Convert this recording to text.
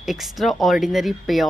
Extraordinary pay.